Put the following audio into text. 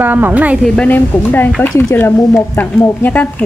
Và mẫu này thì bên em cũng đang có chương trình là mua 1 tặng 1 nha các anh.